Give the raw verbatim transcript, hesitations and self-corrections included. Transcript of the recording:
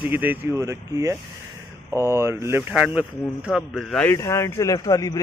की तैसी हो रखी है। और लेफ्ट हैंड में फ़ोन था, राइट हैंड से लेफ्ट वाली ब्रेक।